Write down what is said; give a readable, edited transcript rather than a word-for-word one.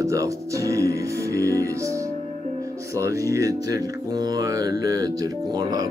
D'artifice. Sa vie est telle qu'on elle est, telle qu'on la.